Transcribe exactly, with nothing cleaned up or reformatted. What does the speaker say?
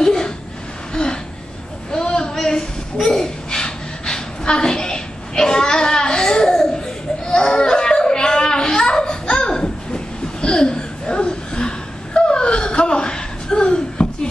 Okay. Come on.